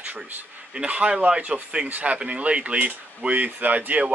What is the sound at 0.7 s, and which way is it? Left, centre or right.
Speech, right.